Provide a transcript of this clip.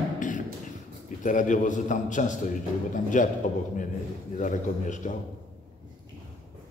I te radiowozy tam często jeździły, bo tam dziad obok mnie niedaleko mieszkał.